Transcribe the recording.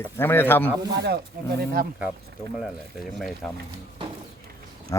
ยังไม่ได้ทำ มาแล้วยังไม่ได้ทำ ครับโทรมาแล้วแหละแต่ยังไม่ทำ